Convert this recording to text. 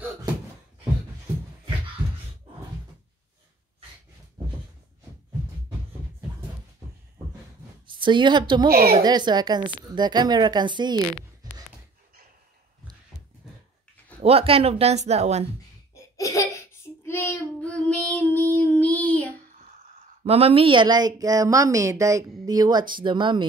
So you have to move over there so the camera can see you. What kind of dance that one? Scream me, me, me. Mamma Mia, like mommy, like you watch the mommy.